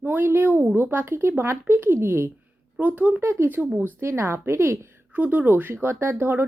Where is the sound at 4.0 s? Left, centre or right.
Right.